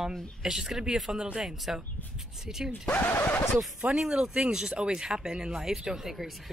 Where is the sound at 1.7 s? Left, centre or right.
Centre.